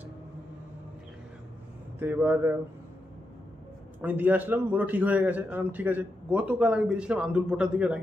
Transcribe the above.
তো এবার আমি দিয়ে আসলাম, বললো ঠিক হয়ে গেছে। আমি ঠিক আছে। গতকাল আমি বেরিয়েছিলাম আন্দুলপোতার দিকে।